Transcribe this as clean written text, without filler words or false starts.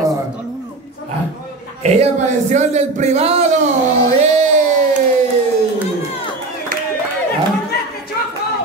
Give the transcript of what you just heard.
Ah, ella apareció el del privado. ¡Eh! ¿Ah?